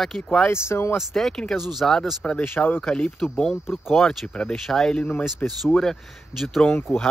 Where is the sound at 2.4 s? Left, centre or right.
Left.